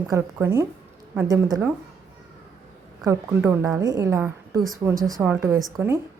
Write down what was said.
కలుపుకొని మధ్య మధ్యలో కలుపుకుంటూ ఉండాలి. ఇలా 2 స్పూన్స్ సాల్ట్ వేసుకొని.